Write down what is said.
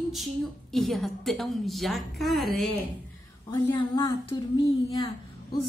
Pintinho e até um jacaré. Olha lá, turminha, os